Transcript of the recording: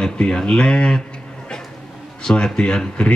Tian let, soe tian keri.